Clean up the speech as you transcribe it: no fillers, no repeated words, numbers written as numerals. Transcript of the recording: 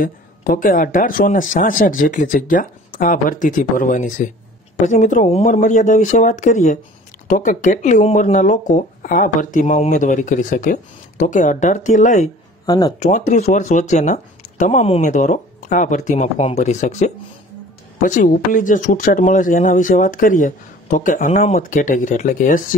તો કે 1866 જેટલી જગ્યા આ ભરતીથી ભરવાની છે. પછી મિત્રો, ઉંમર મર્યાદા વિશે વાત કરીએ તો કે કેટલી ઉંમરના લોકો આ ભરતીમાં ઉમેદવારી કરી શકે? તો કે 18થી લઈ અને 34 વર્ષ વચ્ચેના તમામ ઉમેદવારો આ ભરતીમાં ફોર્મ ભરી શકશે. પછી ઉપલી જે છૂટછાટ મળે છે એના વિશે વાત કરીએ તો કે અનામત કેટેગરી એટલે કે એસસી.